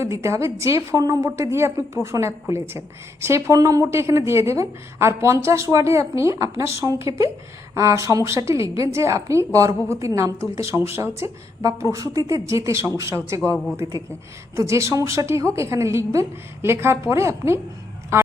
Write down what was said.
দিতে হবে যে ফোন নম্বরটি দিয়ে আপনি পোষণ অ্যাপ খুলেছেন সেই ফোন নম্বরটি এখানে দিয়ে দেবেন। আর 50 ওয়ার্ডে আপনি আপনার সংক্ষেপে সমস্যাটি লিখবেন যে আপনি গর্ভবতীর নাম তুলতে সমস্যা হচ্ছে বা প্রসূতিতে যেতে সমস্যা হচ্ছে গর্ভবতী থেকে। তো যে সমস্যাটি হোক এখানে লিখবেন। লেখার পরে আপনি